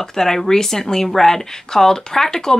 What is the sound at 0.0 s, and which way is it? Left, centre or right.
Speech, centre.